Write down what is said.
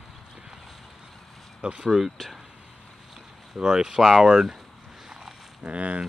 Of fruit. They've already flowered and